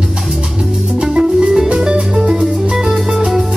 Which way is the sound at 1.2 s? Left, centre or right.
Right.